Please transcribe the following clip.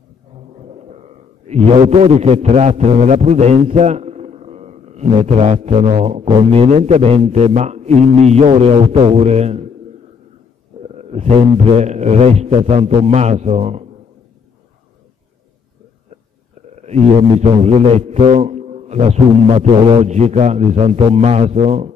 Gli autori che trattano della prudenza ne trattano convenientemente, ma il migliore autore sempre resta San Tommaso. Io mi sono riletto la Summa Teologica di San Tommaso.